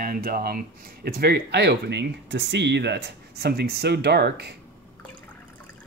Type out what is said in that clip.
And it's very eye-opening to see that something so dark.